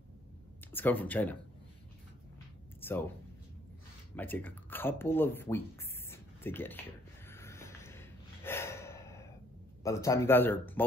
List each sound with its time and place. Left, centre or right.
0.7 s speech: centre
2.8 s speech: centre
4.2 s speech: centre
6.0 s a sound: centre
9.8 s speech: centre